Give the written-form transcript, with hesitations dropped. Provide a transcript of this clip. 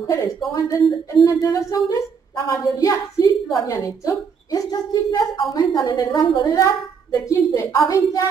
Mujeres como en el de los hombres, la mayoría sí lo habían hecho. Y estas cifras aumentan en el rango de edad de 15 a 20.